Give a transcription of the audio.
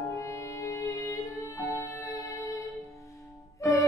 (no speech)